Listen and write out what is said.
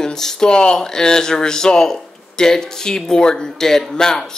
Install, and as a result, dead keyboard and dead mouse.